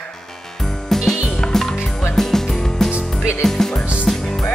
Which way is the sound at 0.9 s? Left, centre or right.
Centre.